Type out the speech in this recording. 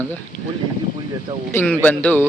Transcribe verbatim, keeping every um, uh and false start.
ಹಿಂಗೆ ಬಂದು.